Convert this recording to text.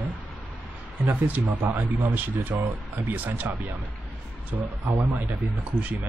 Interface ဒီမှာဘာ IP မှမရှိသေးကျွန်တော်တို့ IP assign ချပေးရမယ်။ဆိုတော့ R1 မှာ interface နှစ်ခုရှိမယ်။